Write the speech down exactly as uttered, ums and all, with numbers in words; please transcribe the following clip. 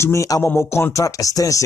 Tumi ama mo contract extension.